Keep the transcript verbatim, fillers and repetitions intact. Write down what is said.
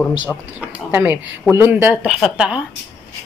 مش أكتر. آه. تمام. واللون ده التحفة بتاعها.